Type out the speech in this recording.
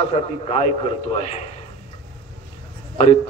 साठी काय करतोय? अरे.